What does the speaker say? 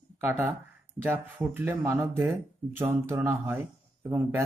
কাঁটা যা ফুটলে মানবদেহে যন্ত্রণা হয় এবং।